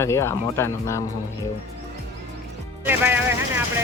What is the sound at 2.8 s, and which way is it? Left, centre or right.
Vehicle, centre.